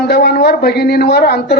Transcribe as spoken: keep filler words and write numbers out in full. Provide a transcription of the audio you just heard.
बांधवांवर, भगिनींवर अंतर.